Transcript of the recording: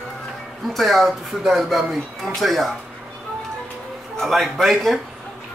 Let me tell y'all a few things about me. Let me tell y'all. I like bacon.